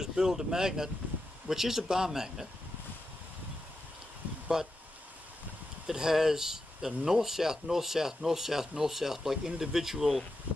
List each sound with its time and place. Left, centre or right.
0.0 s speech: centre
4.5 s speech: centre
5.9 s speech: centre